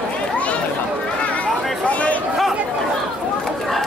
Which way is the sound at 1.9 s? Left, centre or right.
Left.